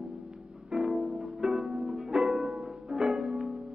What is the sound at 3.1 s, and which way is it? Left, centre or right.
Music, centre.